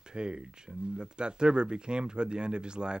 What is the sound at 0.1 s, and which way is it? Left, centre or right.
Speech, right.